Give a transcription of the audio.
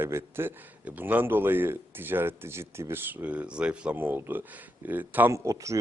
Kaybetti. Bundan dolayı ticarette ciddi bir zayıflama oldu. Tam oturuyor.